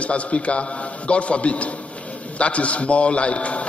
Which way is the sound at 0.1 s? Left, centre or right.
Left.